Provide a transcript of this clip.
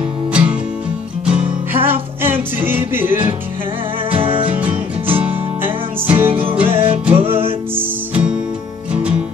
Half-empty beer cans and cigarette butts.